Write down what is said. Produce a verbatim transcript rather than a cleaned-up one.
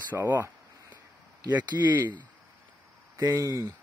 Pessoal, ó. E aqui tem